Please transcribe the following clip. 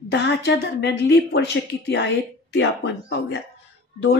10च्या दरम्यान लीप वर्ष किती आहेत ते आपण पाहूयात. 2.